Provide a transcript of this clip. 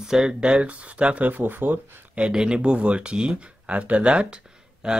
Dial *544 and enable VoLTE. After that,